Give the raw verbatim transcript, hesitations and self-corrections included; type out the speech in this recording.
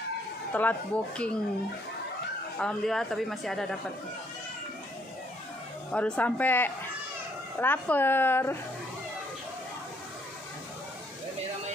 Telat booking. Alhamdulillah, tapi masih ada dapat. Baru sampai, lapar.